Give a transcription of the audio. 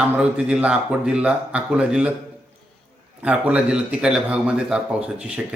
अमरावती जिल्हा, अकोट जिल्हा, अकोला जिल्हा तिकडल्या भागामध्ये आज पावसाची शक्यता.